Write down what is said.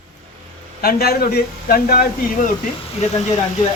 2000 തൊട്ട് 2020 തൊട്ട് 25 വരെ 5.